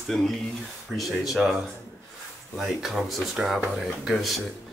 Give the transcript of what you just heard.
Appreciate y'all. Like, comment, subscribe, all that good shit.